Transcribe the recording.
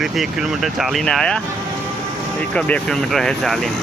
1 kilometre ચાલીને આવ્યા, 1-2 kilometre હે ચાલીને.